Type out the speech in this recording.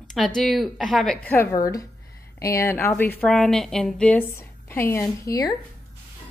I do have it covered, and I'll be frying it in this pan here.